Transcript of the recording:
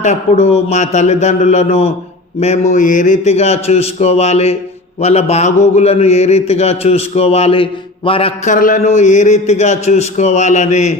అప్పుడు మా తల్లిదండ్రులను మేము ఏ రీతిగా చూసుకోవాలి, వాళ్ళ బాగోగులను ఏ రీతిగా చూసుకోవాలి, వారి అక్కర్లను ఏ రీతిగా చూసుకోవాలని.